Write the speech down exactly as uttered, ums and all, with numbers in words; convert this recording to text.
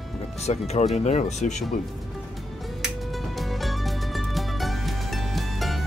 We got the second card in there. Let's see if she'll boot.